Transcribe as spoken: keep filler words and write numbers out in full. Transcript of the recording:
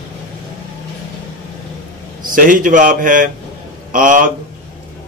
सही जवाब है आग।